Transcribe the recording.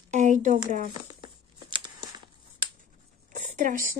Ej, dobra. Straszne.